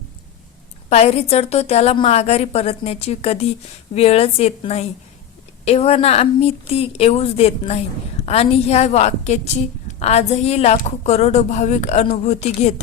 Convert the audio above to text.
पायरी चढतो त्याला माघारी परतण्याची कधी वेळच येत नाही. एव्हाना आम्ही ती येऊच देत नाही. आणि ह्या वाक्याची आजही लाखो करोडो भाविक अनुभूती घेतात.